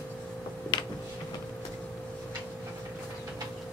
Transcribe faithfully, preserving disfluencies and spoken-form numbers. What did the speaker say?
(no speech)